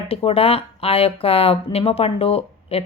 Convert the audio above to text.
బట్టి కూడా ఆ యొక్క నిమ్మపండు.